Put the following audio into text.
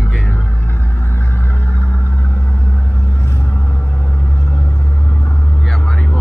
के हैं। ये हमारी वो।